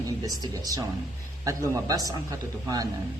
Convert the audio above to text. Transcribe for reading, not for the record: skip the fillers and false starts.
Imbestigasyon at lumabas ang katotohanan.